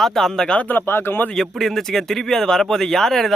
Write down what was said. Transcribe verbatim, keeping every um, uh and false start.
அந்த காலத்துல பார்க்கும்போது எப்படி இருந்துச்சுங்க. திருப்பி அது வரப்போகுது. யார் யார்?